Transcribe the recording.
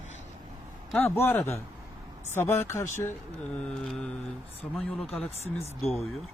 Ha bu arada sabaha karşı Samanyolu galaksimiz doğuyor.